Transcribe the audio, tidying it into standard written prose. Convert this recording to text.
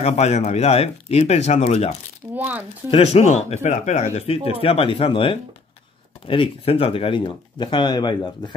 Campaña de Navidad, ¿eh? Ir pensándolo ya. 1, 2, 3-1. Espera, espera, que te estoy apalizando, ¿eh? Eric, céntrate, cariño. Deja de bailar. Deja.